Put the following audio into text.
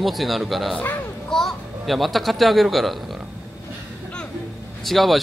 物になるから。 3個。いや、また買ってあげるから、だから。違う場所。